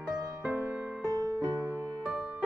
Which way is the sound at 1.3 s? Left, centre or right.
Right.